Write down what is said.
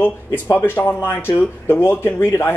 It's published online too. The world can read it. I